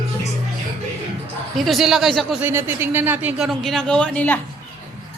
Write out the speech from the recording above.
Dito sila guys sa kusina, titingnan natin kung anong ginagawa nila.